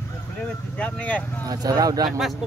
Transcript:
Acara udah.